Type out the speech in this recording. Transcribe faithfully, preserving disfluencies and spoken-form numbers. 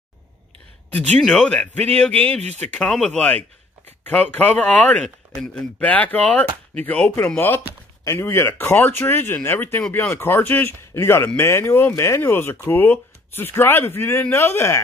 Did you know that video games used to come with like co- cover art and, and, and back art? And you could open them up and you would get a cartridge and everything would be on the cartridge, and you got a manual. Manuals are cool. Subscribe if you didn't know that.